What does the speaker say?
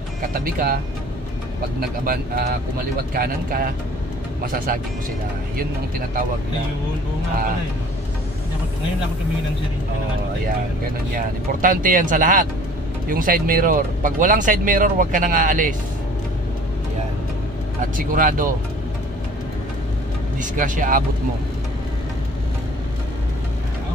Katabi ka, pag kumaliwat kanan ka, masasagi mo sila. Yun ang tinatawag na. Ayun, oo nga pala eh. Ngayon lang ako tumingin ng sarili. Oh, ayan, ganun yan. Importante yan sa lahat. Yung side mirror. Pag walang side mirror, huwag ka nang aalis. Ayan. At sigurado, disgrasya abot mo.